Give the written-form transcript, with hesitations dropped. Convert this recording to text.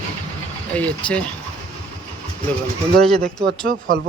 এই হচ্ছে দোকান। বন্ধুরা, এই যে দেখতে পাচ্ছ ফল।